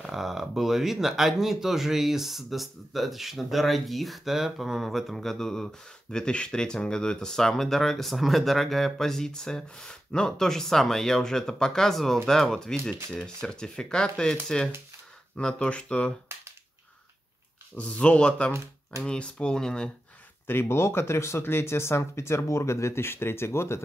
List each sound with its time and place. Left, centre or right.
0.0 s speech: centre
17.7 s speech: centre
20.4 s speech: left